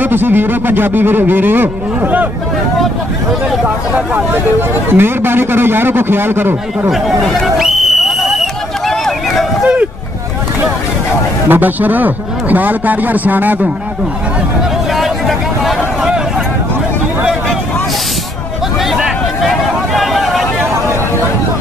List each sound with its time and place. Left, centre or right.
0.0 s a man's voice: right
3.9 s a man's voice: right
7.5 s a sound: centre
8.8 s run: centre
9.6 s vehicle: centre
11.4 s a man's voice: right
15.0 s vehicle: centre
18.9 s a sound: centre